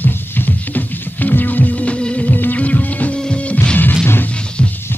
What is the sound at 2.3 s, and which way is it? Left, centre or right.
Music, left.